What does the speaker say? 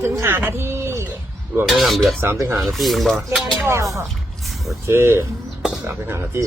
ถึง5 นาที ลวกในน้ำเดือด3-5 นาทีเองบ่ แม่นพ่อ โอเค3-5 นาที